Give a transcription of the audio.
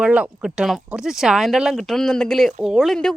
വെള്ളം കിട്ടണം, കുറച്ച് ചായന്റെ വെള്ളം കിട്ടണം എന്നുണ്ടെങ്കിൽ ഓളിന്റെ.